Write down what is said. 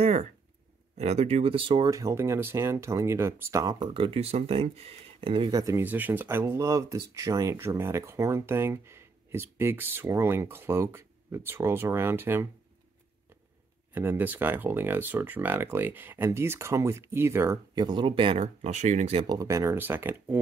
There. Another dude with a sword holding out his hand, telling you to stop or go do something. And then we've got the musicians. I love this giant dramatic horn thing. His big swirling cloak that swirls around him. And then this guy holding out his sword dramatically. And these come with either, you have a little banner, and I'll show you an example of a banner in a second,